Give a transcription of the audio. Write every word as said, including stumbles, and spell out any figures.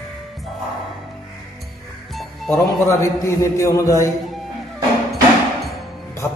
ପରମ୍ପରା ରୀତିନୀତି ଅନୁଯାୟୀ।